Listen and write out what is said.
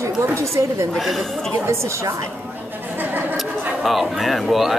What would you say to them to give this a shot? Oh man, well,